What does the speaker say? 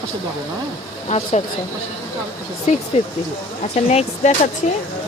আচ্ছা আচ্ছা, 650। আচ্ছা, নেক্সট দেখাচ্ছি।